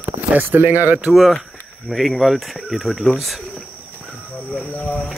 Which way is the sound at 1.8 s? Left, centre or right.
Centre.